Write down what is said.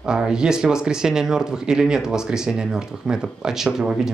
Есть ли воскресение мертвых или нет воскресения мертвых. Мы это отчетливо видим.